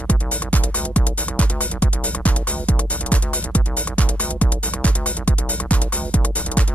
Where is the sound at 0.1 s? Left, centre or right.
Left.